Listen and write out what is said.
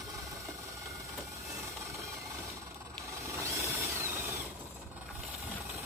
(no speech)